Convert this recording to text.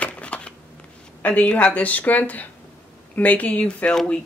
And then you have the strength making you feel weak.